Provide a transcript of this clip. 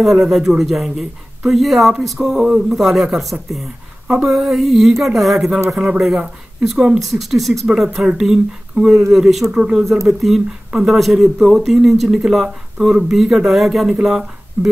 अलग जोड़े जाएंगे। तो ये आप इसको मुतालिया कर सकते हैं। अब ई का डाया कितना रखना पड़ेगा, इसको हम 66/13 क्योंकि रेशो टोटल ज़रब 3 15.23 इंच निकला, तो और बी का डाया क्या निकला?